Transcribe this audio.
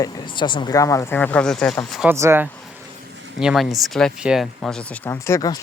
Czasem gram, ale tak naprawdę to ja tam wchodzę, nie ma nic w sklepie, może coś tam tego.